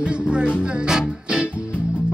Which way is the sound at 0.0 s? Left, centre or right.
Centre.